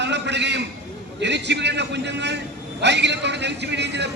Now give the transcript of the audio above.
മരണപ്പെടുകയും ജനിച്ചു വീഴുന്ന കുഞ്ഞുങ്ങൾ വൈകല്യത്തോടെ ജനിച്ചു വീഴുകയും ചെയ്ത.